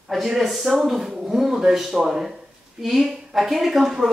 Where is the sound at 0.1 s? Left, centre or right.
Centre.